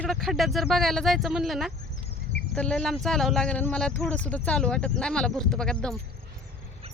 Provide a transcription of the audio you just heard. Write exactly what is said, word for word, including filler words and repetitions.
इकडं खड्ड्यात जर बघायला जायचं म्हणलं ना तर लय लांब चालावं लागेल आणि मला थोडं सुद्धा चालू वाटत नाही. मला भरतो बघा दम.